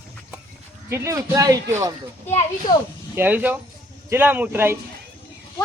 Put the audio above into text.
કેટલી ઉતરાઈ ઈટો આમ તો? તે આવી તો. 2300. કેટલા ઉતરાઈ?